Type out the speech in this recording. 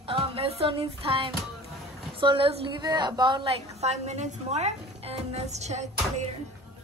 It still needs time. So let's leave it about like 5 minutes more and let's check later.